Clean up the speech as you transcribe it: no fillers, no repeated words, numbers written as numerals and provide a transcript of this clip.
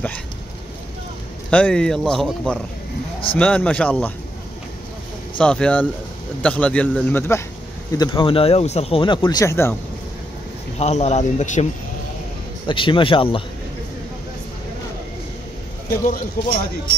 هي الله أكبر، سمان ما شاء الله. صافي الدخلة ديال المذبح يذبحوا هنايا ويسلخوا هنا، كل شيء حداهم. سبحان الله العظيم، داكشي ما شاء الله. الكبر هذيك.